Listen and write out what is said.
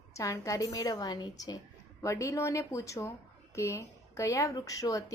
જાણકારી મેળવવાની છે. વડીલોને પૂછો કે કયા વૃક્ષો.